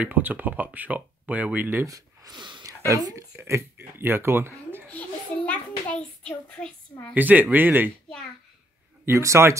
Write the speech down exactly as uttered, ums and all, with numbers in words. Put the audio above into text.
Potter pop-up shop where we live. If, if, yeah, go on. It's eleven days till Christmas. Is it really? Yeah. Are you excited?